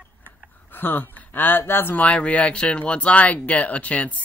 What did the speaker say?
Huh, that's my reaction once I get a chance.